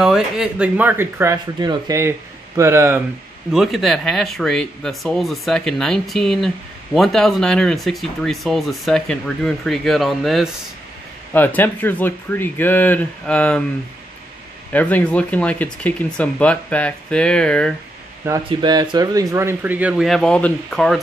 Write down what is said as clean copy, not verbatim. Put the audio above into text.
The market crashed. We're doing okay, but look at that hash rate. The sols a second, 1,963 sols a second. We're doing pretty good on this. Temperatures look pretty good. Everything's looking like it's kicking some butt back there. Not too bad. So everything's running pretty good. We have all the cards.